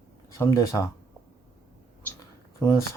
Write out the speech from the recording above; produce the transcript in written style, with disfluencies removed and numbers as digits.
3대 4. 그러면